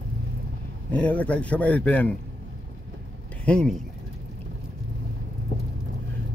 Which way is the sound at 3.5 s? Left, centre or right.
Centre.